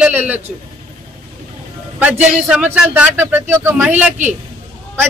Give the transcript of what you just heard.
వెళ్ళొచ్చు. 18 సంవత్సరాలు దాటిన ప్రతి ఒక్క మహిళకి.